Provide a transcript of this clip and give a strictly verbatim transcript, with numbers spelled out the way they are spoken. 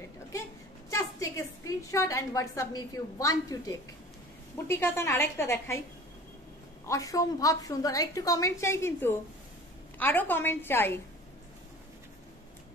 Okay, just take a screenshot and WhatsApp me if you want to take. বুটি কাতান আরেকটা দেখাই, অসম্ভব সুন্দর। আর একটু কমেন্ট চাই কিন্তু, আরো কমেন্ট চাই।